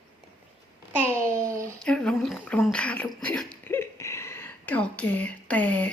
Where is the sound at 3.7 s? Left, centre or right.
Centre.